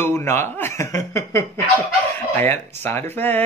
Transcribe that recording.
Na. Ayan, sound effect.